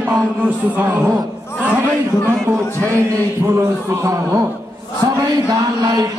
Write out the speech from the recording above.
पाउनु सुख हो। सबै दुःखको क्षय नै ठुलो सुख हो। सबै दानलाई।